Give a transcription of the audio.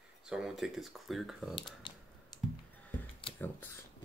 So I'm going to take this clear cup and let's